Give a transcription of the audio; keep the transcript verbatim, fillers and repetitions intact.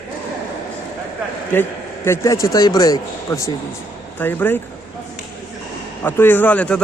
пять пять и тайбрейк, по всей видимости. Тайбрейк. А то играли тогда.